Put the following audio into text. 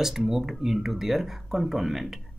Just moved into their cantonment.